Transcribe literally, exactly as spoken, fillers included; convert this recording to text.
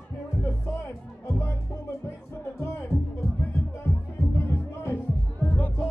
Here in the scythe, I'm like Norman Bates with the knife. I'm spitting that thing that is nice. All the time.